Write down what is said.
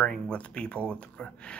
With people with.